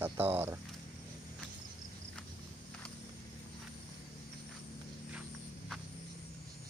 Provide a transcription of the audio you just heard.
Tor.